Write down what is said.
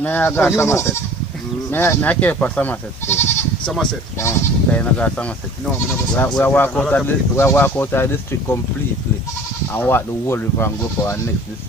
Me I got Somerset. Me I care for Somerset too. Somerset. Yeah, man. So you not got Somerset. No, me not go Somerset. We walk out of the district completely and walk the whole river and go for our next district.